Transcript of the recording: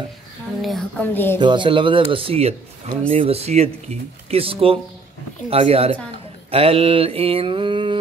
हमने हुक्म दिया। तो असल लफ्ज़ है वसीयत, हमने वसीयत की किसको? आगे आ रहा है। अल।